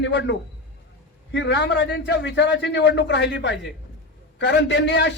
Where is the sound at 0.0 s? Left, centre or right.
Left.